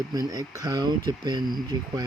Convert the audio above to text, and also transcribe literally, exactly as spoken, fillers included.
Statement Account จะเป็น require.